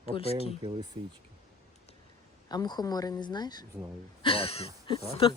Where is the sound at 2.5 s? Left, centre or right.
Centre.